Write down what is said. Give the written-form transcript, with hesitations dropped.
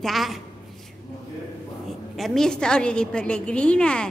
La mia storia di pellegrina.